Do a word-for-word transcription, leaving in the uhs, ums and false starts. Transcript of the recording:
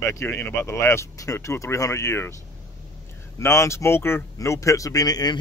Back here in about the last two or three hundred years. Non-smoker, no pets have been in.